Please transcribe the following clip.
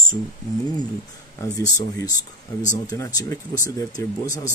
Mundo avesso ao risco. A visão alternativa é que você deve ter boas razões.